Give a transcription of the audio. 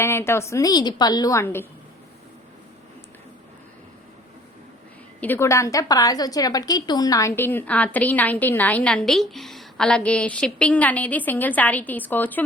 అయితే వస్తుంది. ఇది పళ్ళు అండి. ఇది కూడా అంతే. ప్రైస్ వచ్చేటప్పటికి 399 అండి. అలాగే షిప్పింగ్ అనేది సింగిల్ శారీ తీసుకోవచ్చు.